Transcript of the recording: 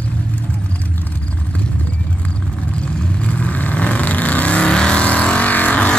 (no speech)